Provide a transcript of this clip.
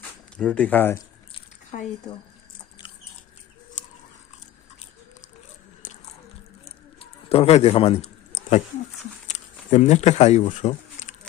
রুটি খায়? খাই তো। তরকারি দেখা মানি থাক, এমনি একটা খাই অবশ্য।